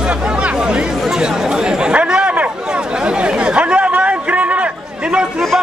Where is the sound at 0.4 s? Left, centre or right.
Centre.